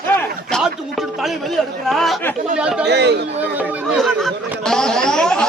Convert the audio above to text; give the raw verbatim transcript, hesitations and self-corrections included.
சாப்பிட்டு முடிச்சுட்டு தலையை வெளியே எடுக்கிறேன். என் தலை வெளியே வரலைங்க.